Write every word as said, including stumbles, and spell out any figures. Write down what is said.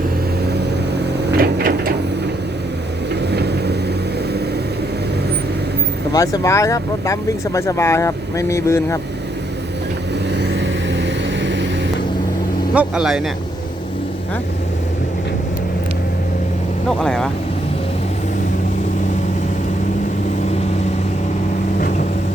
สบายสบายครับ รถดำวิ่งสบายสบายครับ ไม่มีบืนครับ นกอะไรเนี่ย ฮะ นกอะไรวะ